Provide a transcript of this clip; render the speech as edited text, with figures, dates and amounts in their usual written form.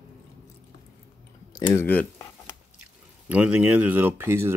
It is good. The only thing is, there's little pieces.